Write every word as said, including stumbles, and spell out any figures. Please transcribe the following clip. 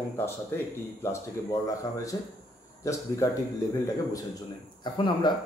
তার সাথে একটি প্লাস্টিকের বল রাখা হয়েছে জাস্ট বিকারটিভ লেভেলটাকে বোঝার জন্য। এখন আমরা।